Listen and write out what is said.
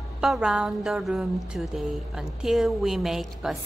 Around the room today until we make a